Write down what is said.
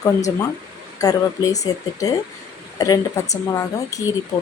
கொஞ்சமாக கருவேப்பிலையும் சேர்த்துட்டு 2 பச்சை மிளகா கீறி போட்டு.